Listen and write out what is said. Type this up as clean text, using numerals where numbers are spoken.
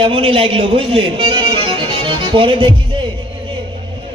এমনই লাগলো, বুঝলেন? পরে দেখি যে।